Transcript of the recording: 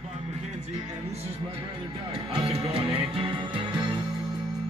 Bob McKenzie, and this is my brother Doug. How's it going, eh?